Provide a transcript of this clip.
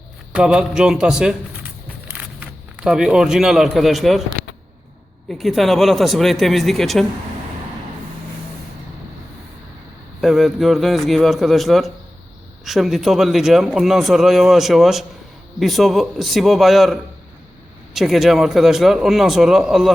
Kabak contası. Tabi orijinal arkadaşlar. İki tane balata spreyi temizlik için. Evet, gördüğünüz gibi arkadaşlar. Şimdi toparlayacağım. Ondan sonra yavaş yavaş bir sibop ayar çekeceğim arkadaşlar. Ondan sonra Allah.